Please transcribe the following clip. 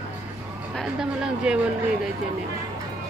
Kaya mo lang jewelry da dyan eh.